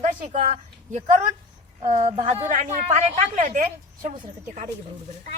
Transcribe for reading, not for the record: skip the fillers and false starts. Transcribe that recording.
जशी का हे करून भाजून आणि पाण्यात टाकले होते. शंभू सर ते काढे बरोबर.